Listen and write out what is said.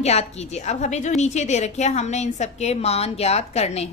ज्ञात कीजिए। अब हमें जो नीचे दे रखे हैं हमने इन सब के मान ज्ञात करने हैं।